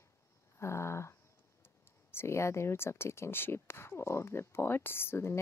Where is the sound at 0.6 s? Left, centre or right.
Left.